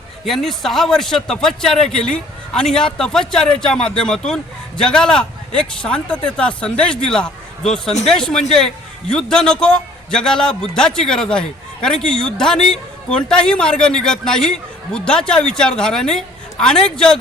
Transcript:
यांनी 6 वर्ष तपश्चर्या केली आणि ह्या तपश्चर्याच्या माध्यमातून जगाला एक शांततेचा संदेश दिला, जो संदेश म्हणजे युद्ध नको, जगाला बुद्धाची गरज आहे. कारण की युद्धाने कोणताही मार्ग निघत नाही. बुद्धाच्या विचारधाराने अनेक जग.